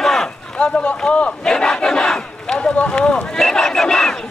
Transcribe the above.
Casamance 1. Département. Casamance 1. Département.